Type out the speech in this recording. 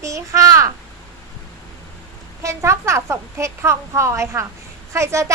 ดีค่ะ เพนชอบสะสมเพชรทองพลอยค่ะ ใครจะ